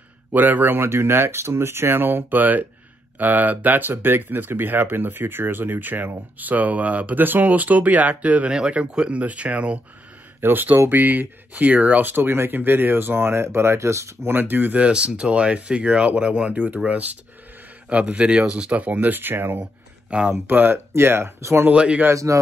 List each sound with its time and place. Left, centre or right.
0.3 s speech: right
10.4 s speech: right
14.3 s speech: right; by 18.8 s centre
18.8 s speech: right
19.6 s a sound: centre
20.4 s speech: right
21.7 s a man's voice: centre
22.1 s speech: right